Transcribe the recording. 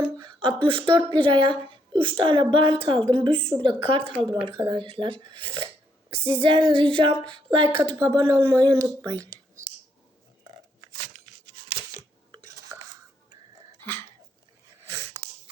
64 liraya 3 tane bant aldım. Bir sürü de kart aldım arkadaşlar. Sizden ricam like atıp abone olmayı unutmayın.